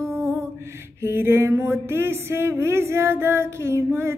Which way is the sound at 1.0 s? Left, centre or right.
Right.